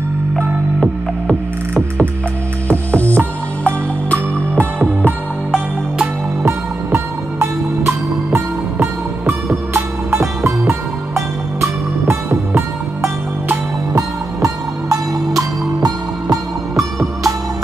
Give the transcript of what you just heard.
(no speech)